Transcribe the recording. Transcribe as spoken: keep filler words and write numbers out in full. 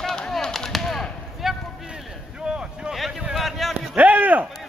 Всех убили! Все, все, этим парням не... Эвил!